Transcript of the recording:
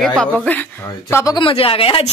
पापा को मजा आ गया आज।